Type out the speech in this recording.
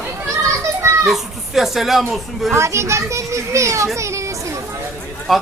Mesut Usta'ya selam olsun böyle bir Abi çocuk yetiştirdiği derseniz mi için. yoksa yenilirsiniz.